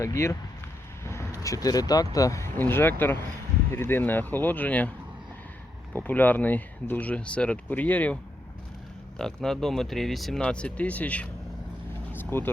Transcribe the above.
Gear. 4 такта, інжектор, рідинне охолодження. Популярний дуже серед кур'єрів. Так, на одометрі 18 тисяч. Скутер.